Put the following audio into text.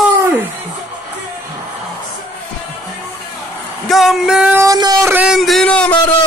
Campeón Argentina.